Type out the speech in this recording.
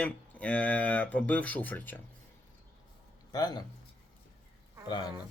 Побив Шуфрича. Правильно? Правильно.